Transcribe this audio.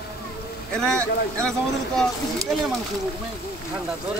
এরা এরা তো কিছু তেলের মাংস। ঠান্ডা।